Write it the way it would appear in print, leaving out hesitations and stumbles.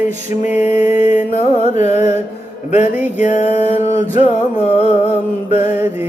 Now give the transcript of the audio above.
Minare, beri gel canan beri.